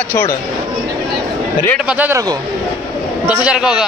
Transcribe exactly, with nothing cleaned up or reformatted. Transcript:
छोड़, रेट पता है तेरे को? दस हजार का होगा।